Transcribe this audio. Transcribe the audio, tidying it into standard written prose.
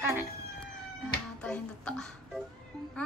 ね。あー、大変だった。